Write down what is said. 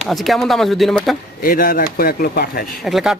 আচ্ছা, কেমন দাম আসবে 2 নম্বরটা? এটা রাখবো 1,28,000। 1 লাখ।